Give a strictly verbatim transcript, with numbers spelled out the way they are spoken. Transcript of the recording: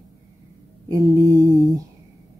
Ele.